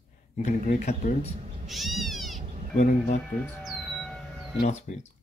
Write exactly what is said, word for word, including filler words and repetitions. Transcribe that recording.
including gray catbirds, red-winged blackbirds, and ospreys.